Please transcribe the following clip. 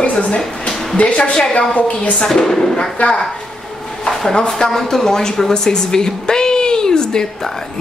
Coisas, né? Deixa eu chegar um pouquinho essa câmera pra cá, pra não ficar muito longe, pra vocês verem bem os detalhes.